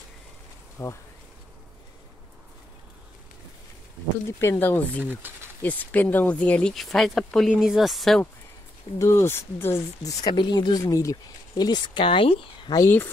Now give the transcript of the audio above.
Ó. Tudo de pendãozinho. Esse pendãozinho ali que faz a polinização dos cabelinhos dos milho. Eles caem, aí.